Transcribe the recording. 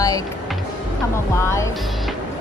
Like come alive.